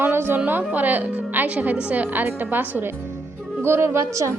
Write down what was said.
খাওয়ানোর জন্য পরে আইসা খাইতেছে আরেকটা বাছুরে, গরুর বাচ্চা।